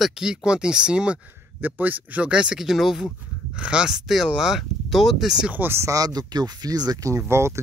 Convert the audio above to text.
Aqui quanto em cima, depois jogar isso aqui de novo, rastelar todo esse roçado que eu fiz aqui em volta.